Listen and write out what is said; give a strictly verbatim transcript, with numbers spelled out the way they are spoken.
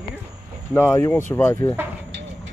Nah, you won't survive here.